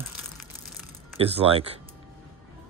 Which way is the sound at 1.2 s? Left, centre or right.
Centre.